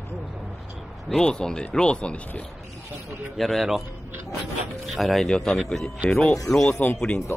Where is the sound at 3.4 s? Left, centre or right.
Centre.